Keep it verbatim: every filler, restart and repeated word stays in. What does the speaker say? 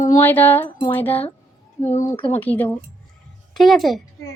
ময়দা ময়দা মুখে মাখিয়ে দেবো, ঠিক আছে?